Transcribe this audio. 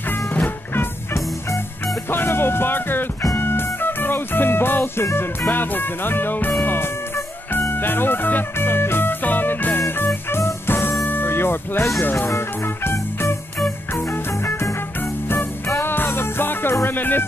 The carnival barker throws convulsions and babbles in unknown tongue. That old death junkie song and dance for your pleasure. Ah, the Baka reminisces.